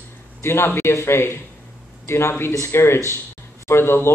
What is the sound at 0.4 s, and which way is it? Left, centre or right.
A man's voice, left.